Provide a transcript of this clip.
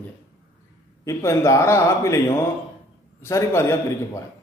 இப்போ இந்த அரை ஆப்பிளையும் சரி பாதியாக பிரிக்க போகிறேன்.